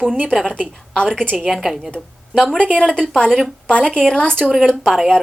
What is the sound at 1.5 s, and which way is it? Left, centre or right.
Speech, centre.